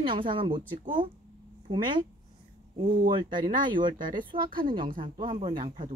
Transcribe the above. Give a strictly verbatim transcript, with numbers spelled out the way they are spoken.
영상은 못 찍고 봄에 오월달이나 유월달에 수확하는 영상 또 한번 양파도.